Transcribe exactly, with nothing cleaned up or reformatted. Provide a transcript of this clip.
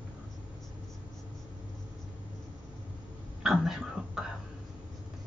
Anders Krog.